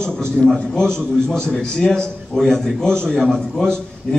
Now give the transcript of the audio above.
Ο προσκυνηματικός, ο τουρισμός ευεξίας, ο ιατρικός, ο ιαματικός. Είναι